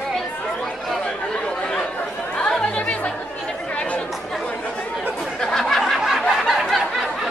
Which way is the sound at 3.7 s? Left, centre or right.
Left.